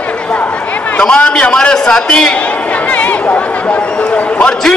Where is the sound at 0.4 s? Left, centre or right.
Left.